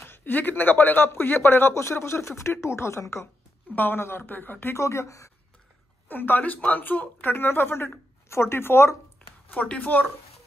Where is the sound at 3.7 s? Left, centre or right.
Left.